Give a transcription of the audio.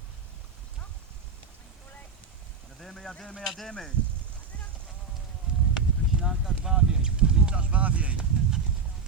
Jadymy, jadymy, jadymy. Wycinanka żwawiej, różnica żwawiej.